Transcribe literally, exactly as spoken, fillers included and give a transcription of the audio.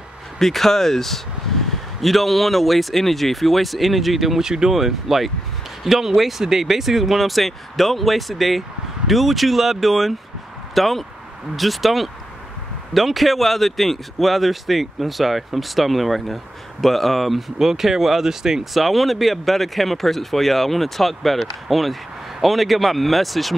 Because you don't wanna waste energy. If you waste energy, then what you doing? Like, you don't waste the day. Basically, what I'm saying, don't waste the day. Do what you love doing. Don't, just don't, don't care what other things, what others think. I'm sorry, I'm stumbling right now. But um, we don't care what others think. So I wanna be a better camera person for y'all. I wanna talk better. I wanna, I wanna get my message